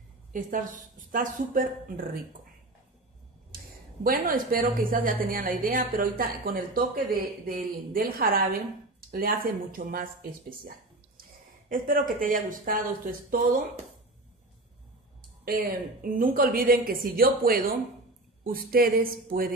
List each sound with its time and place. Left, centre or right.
0.3 s a woman's voice: right
4.0 s a woman's voice: right
11.7 s a woman's voice: right
15.4 s a woman's voice: right